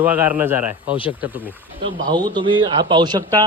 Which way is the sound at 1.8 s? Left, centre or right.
Centre.